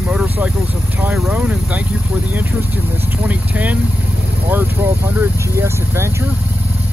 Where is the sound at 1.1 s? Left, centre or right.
Centre.